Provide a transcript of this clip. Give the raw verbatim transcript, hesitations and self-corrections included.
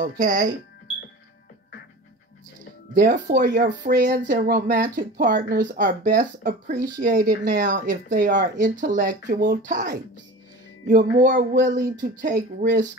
Okay? Therefore, your friends and romantic partners are best appreciated now if they are intellectual types. You're more willing to take risks.